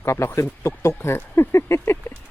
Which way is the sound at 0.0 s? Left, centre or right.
Left.